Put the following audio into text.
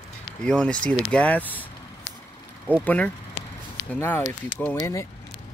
You only see the gas opener. So now if you go in it,